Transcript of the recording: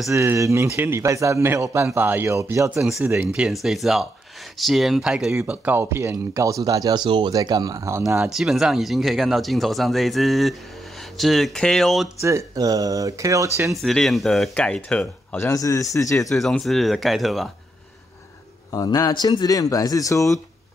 是明天礼拜三没有办法有比较正式的影片，所以只好先拍个预告片，告诉大家说我在干嘛。好，那基本上已经可以看到镜头上这一只是 KO 千值练的盖特，好像是世界最终之日的盖特吧。好，那千值练本来是出。